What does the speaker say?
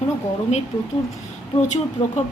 গরমের প্রচুর প্রচুর প্রকোপ।